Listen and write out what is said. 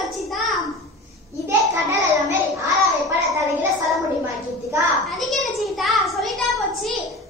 ரட்சிதா. இதே கடல் அலை மாதிரி ஆறாவை பட தலைகீழ சொல்ல முடியுமா கீர்த்திகா? அதுக்கு என்ன ஜீவிதா, சொல்லிட்டா போச்சு.